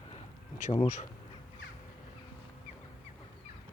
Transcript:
Çamur.